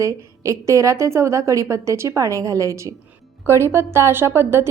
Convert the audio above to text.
एक 13 ते 14 कढीपत्त्याची पाने घालायची. कढीपत्ता अशा पद्धतीने.